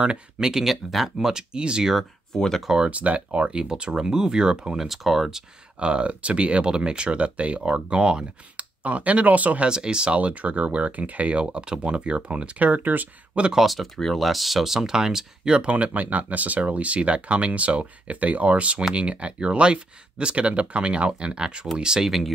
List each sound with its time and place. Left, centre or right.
0.0 s speech: right
0.7 s speech: centre
1.1 s speech: centre
2.3 s speech: centre
2.9 s speech: right; by 4.7 s centre
4.7 s speech: centre
5.8 s speech: right
8.8 s speech: right
9.7 s speech: right
11.5 s speech: right
13.6 s speech: centre; by 15.7 s right
15.7 s speech: right; by 22.1 s centre